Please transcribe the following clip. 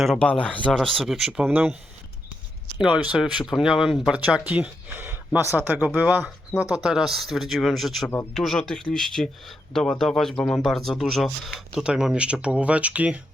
Robale, zaraz sobie przypomnę. No już sobie przypomniałem, barciaki. Masa tego była. No to teraz stwierdziłem, że trzeba dużo tych liści doładować, bo mam bardzo dużo. Tutaj mam jeszcze połóweczki.